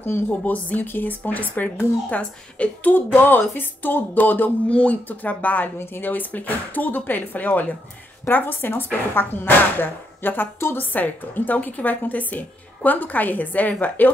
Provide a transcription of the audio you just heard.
Com um robozinho que responde as perguntas, é tudo, eu fiz tudo, deu muito trabalho, entendeu? Eu expliquei tudo pra ele, eu falei, olha, pra você não se preocupar com nada, já tá tudo certo. Então, o que que vai acontecer? Quando cair a reserva, eu